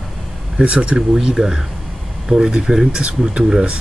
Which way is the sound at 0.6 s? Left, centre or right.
Right.